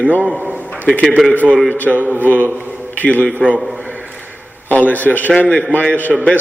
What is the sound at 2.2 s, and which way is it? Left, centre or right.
A man's voice, left.